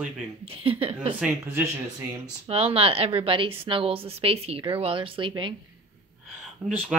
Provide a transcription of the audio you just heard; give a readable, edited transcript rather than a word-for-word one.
Sleeping in the same position, it seems. Well, not everybody snuggles a space heater while they're sleeping. I'm just glad.